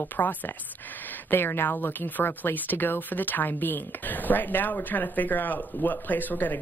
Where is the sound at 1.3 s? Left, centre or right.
Left.